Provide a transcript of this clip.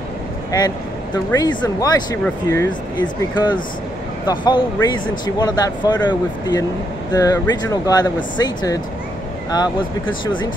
And the reason why she refused is because the whole reason she wanted that photo with the original guy that was seated was because she was